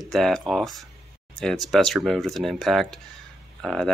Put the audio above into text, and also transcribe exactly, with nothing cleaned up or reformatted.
That off. It's best removed with an impact. Uh, that